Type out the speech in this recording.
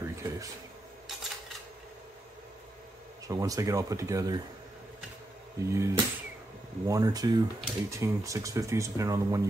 Case. So once they get all put together, you use one or two 18650s, depending on the one you